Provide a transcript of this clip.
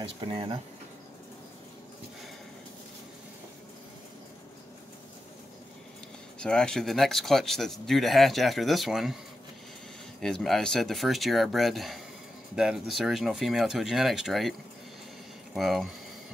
Nice banana. So actually the next clutch that's due to hatch after this one is, I said the first year I bred this original female to a genetic stripe. Well,